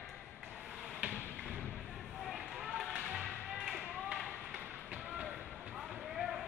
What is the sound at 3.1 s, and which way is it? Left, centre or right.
Music, centre.